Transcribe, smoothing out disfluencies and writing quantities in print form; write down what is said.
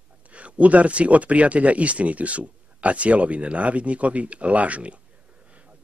Udarci od prijatelja istiniti su, a cijelovi nenavidnikovi lažni.